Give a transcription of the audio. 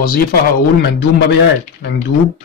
وظيفة هقول مندوب مبيعات، مندوب.